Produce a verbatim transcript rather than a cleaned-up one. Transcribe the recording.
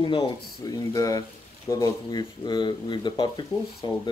Nodes in the Godot with, uh, with the particles, so.